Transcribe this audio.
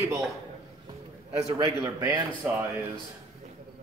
As a regular bandsaw is.